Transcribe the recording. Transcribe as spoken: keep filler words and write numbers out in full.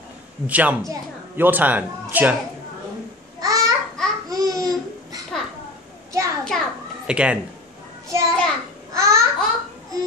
Jump. Your turn. J. R M P. Jump. Jump. Again. J. R.